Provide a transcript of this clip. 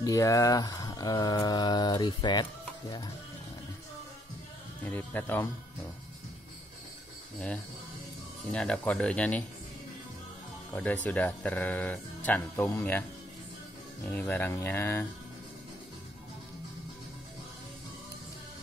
Dia rivet ya. Ini rivet om. Tuh. Ya. Ini ada kodenya nih. Kode sudah tercantum ya. Ini barangnya.